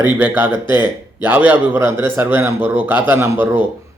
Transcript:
ಬರೀಬೇಕಾಗತ್ತೆ. ಯಾವ್ಯಾವ ವಿವರ ಅಂದರೆ ಸರ್ವೆ ನಂಬರು, ಖಾತಾ ನಂಬರು.